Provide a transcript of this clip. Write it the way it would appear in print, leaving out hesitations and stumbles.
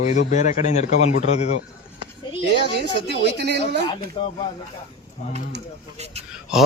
ಇದು ಬೇರೆ ಕಡೆಯಿಂದ ಹಿಡ್ಕೊ ಬಂದ್ಬಿಟ್ಟಿರೋದು ಇದು. ಏ, ಅದೇನು ಸದ್ಯ ಹೋಯ್ತಾನೆ ಇಲ್ವಲ್ಲ?